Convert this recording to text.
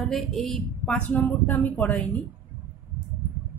তাহলে এই 5 নম্বরটা আমি করাইনি।